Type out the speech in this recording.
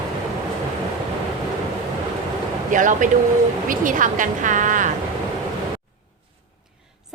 เดี๋ยวเราไปดูวิธีทำกันค่ะ